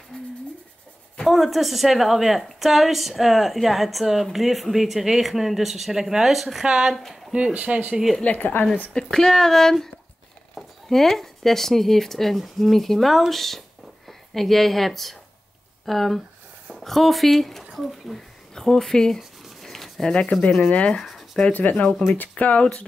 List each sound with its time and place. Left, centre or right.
0.1 s a sound: left
1.2 s a woman's voice: centre
7.3 s speech: right
8.2 s a woman's voice: left
8.9 s a woman's voice: centre
18.5 s speech: centre
19.4 s writing: centre
20.1 s speech: left
21.0 s a sound: centre
21.5 s speech: left